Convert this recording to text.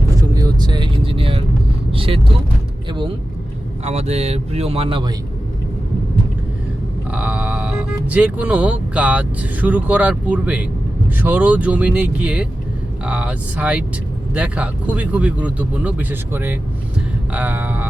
সঙ্গী হচ্ছে ইঞ্জিনিয়ার সেতু এবং আমাদের প্রিয় মান্না ভাই। যে কোনো কাজ শুরু করার পূর্বে সরজমিনে গিয়ে সাইট দেখা খুবই খুবই গুরুত্বপূর্ণ। বিশেষ করে।